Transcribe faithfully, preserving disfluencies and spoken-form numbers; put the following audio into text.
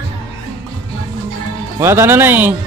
Wala na na eh.